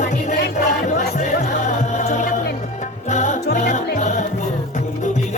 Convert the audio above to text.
ছবিটা তুলে নি, ছবিটা তুলে নি।